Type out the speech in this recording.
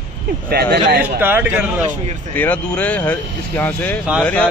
पैदल आएगा। स्टार्ट कर रहा हूँ। तेरा दूर है इस यहाँ से घर या?